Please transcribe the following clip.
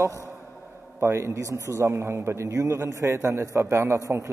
Auch in diesem Zusammenhang bei den jüngeren Vätern, etwa Bernhard von